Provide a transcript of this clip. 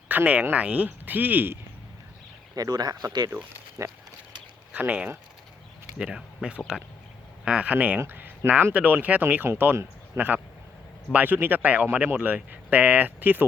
แขนงไหนที่ เนี่ยดูนะฮะสังเกตดูเนี่ย แขนง เดี๋ยวนะไม่โฟกัส แขนงน้ำจะโดนแค่ตรงนี้ของต้นนะครับ ใบชุดนี้จะแตกออกมาได้หมดเลย แต่ที่สูง